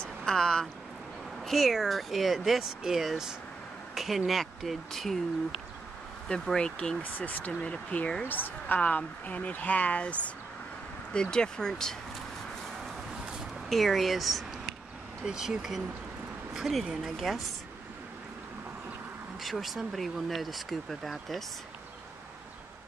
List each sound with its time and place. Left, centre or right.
0.0 s a sound: centre
1.4 s speech: centre
6.4 s speech: centre
7.0 s a woman's voice: left; by 12.0 s centre
13.7 s speech: centre
19.4 s speech: centre